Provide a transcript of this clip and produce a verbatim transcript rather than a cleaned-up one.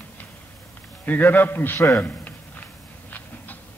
He got up and said,